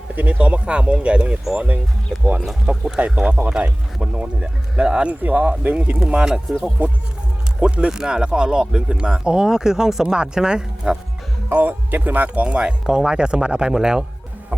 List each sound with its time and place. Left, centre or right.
0.2 s speech: right
1.5 s speech: right
2.7 s speech: right
6.2 s speech: centre
6.8 s speech: right
7.6 s speech: centre
11.5 s speech: right
12.3 s speech: right